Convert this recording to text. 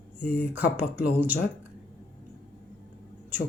Kapaklı olacak. Çok.